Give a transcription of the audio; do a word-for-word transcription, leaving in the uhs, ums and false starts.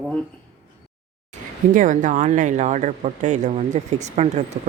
இங்கே வந்து ஆன்லைனில் ஆர்டர் போட்டு இதை வந்து ஃபிக்ஸ் பண்ணுறதுக்கு.